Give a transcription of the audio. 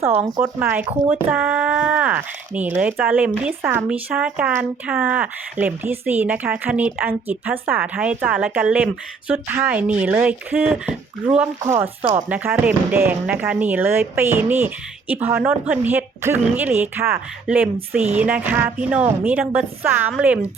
2 กฎหมายครูจ้า นี่เลยจ้าเล่มที่ 3 วิชาการค่ะ เล่มที่ 4 นะคะ คณิตอังกฤษภาษาไทยจ้าและก็เล่มสุดท้ายนี่เลยคือรวมข้อสอบนะคะ เล่มแดงนะคะ นี่เลยปีนี้อีพ่อนนท์เพิ่นเฮ็ดถึงอีหลีค่ะ เล่มสีนะคะ พี่น้องมีทั้งเบิด3เล่ม